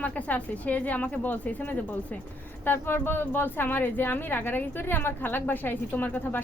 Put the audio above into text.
আমার কাছে আছে, সে যে আমাকে বলছে, SMS বলছে। তারপর বলছে আমারে যে আমি রাগারাগি করে আমার খালাক বাসায় আইছি, তোমার কথা।